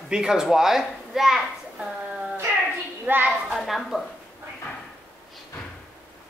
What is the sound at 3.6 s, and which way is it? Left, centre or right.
Speech, centre.